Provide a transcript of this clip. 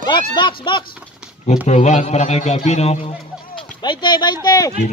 Box, box, box. Good for one para kay Gabino. 20, 20.